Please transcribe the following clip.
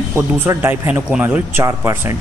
और दूसरा डाइफेनोकोनाजोल 4%।